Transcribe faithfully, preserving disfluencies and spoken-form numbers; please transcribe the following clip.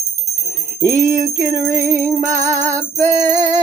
You can ring my bell.